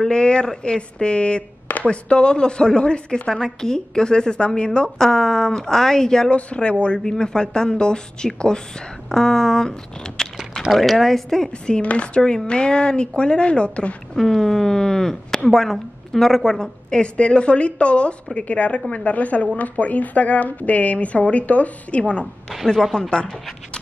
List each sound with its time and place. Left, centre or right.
0.0 s a woman's voice: centre
3.3 s speech: centre
6.3 s a woman's voice: left
10.7 s speech: centre; by 12.2 s left
12.2 s a woman's voice: centre
14.1 s a woman's voice: centre; by 22.0 s left
22.7 s speech: centre